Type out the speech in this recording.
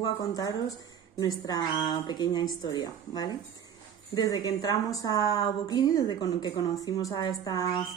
A contaros nuestra pequeña historia, ¿vale? Desde que entramos a Ovoclinic, desde que conocimos a esta